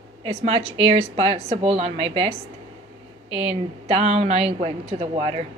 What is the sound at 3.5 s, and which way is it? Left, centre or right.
A woman's voice, right.